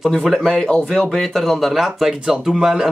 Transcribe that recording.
Want nu voel ik mij al veel beter dan daarnet. Dat ik iets aan het doen ben en